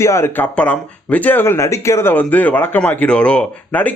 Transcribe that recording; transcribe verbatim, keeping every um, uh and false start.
ஆறுக்கு அப்புறம் விஜய் அவர்கள் நடிக்கிறத வந்து வழக்கமாக்கிடுவாரோ, நடி.